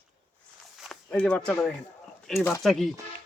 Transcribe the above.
এই যে বাচ্চাটা দেখেন, এই বাচ্চা কি?